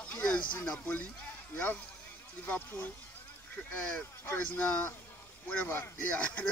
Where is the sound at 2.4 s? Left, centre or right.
Left.